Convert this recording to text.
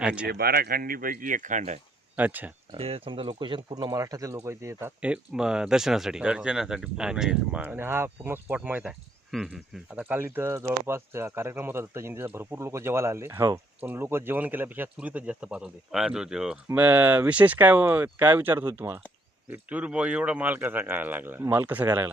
म्हणजे 12 खांडीपैकी एक खांड आहे. हे समजा लोकेशन पूर्ण महाराष्ट्रातले लोक इथे येतात. हे दर्शनासाठी. दर्शनासाठी पूर्ण येते महाराज. आणि हा पूर्ण स्पॉट माहीत आहे. हम्म, हम्म, हम्म. आता काल इथं जवळपास कार्यक्रम होता दत्त जयंतीचा, भरपूर लोक जेवायला आले. पण लोक जेवण केल्यापेक्षा तुरीतच जास्त पाहत होते. पाहत होते हो. मग विशेष काय विचारत होते तुम्हाला? ते तूर बुवा एवढा माल कसा काय लागला? माल कसा काय लागला?